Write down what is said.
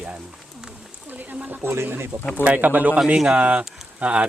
Puli na ni. Kay kabalo kami nga ari.